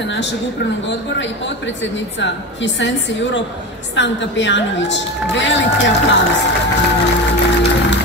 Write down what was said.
Našeg upravnog odbora i potpredsednica Hisense Europe Stanka Pejanović. Veliki aplauz.